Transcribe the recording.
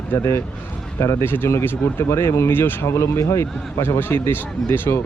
যাতে তারা দেশের জন্য কিছু করতে পারে এবং নিজেও স্বাবলম্বী হয়, পাশাপাশি দেশও।